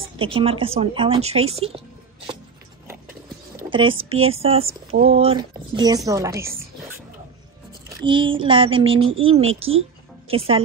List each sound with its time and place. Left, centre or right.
0.2 s a woman's voice: right
3.7 s a woman's voice: right
8.0 s a woman's voice: right